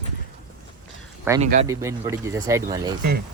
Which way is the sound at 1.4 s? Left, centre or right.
Right.